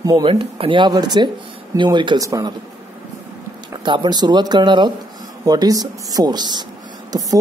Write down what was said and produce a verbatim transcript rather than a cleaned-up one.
Moment आणि यावरचे numericals पाहणार आहोत. तर आपण सुरुवात करणार आहोत, what is force? तर.